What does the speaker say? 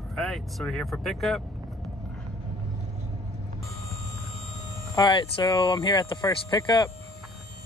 All right, so we're here for pickup. All right, so I'm here at the first pickup.